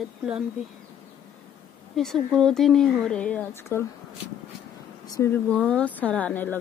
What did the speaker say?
Plant भी ये सब ग्रोथ ही नहीं हो रही है आजकल। इसमें भी बहुत सारा आने लगा।